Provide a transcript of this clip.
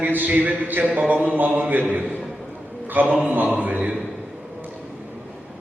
Git şey ver, sen babamın malını ver diyor. Kamunun malını veriyor.